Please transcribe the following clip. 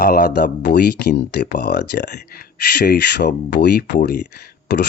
আলাদা বই কিনতে পাওয়া যায়। সেই সব বই পড়ে।